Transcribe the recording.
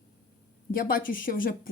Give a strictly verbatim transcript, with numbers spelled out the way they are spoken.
Я бачу, що вже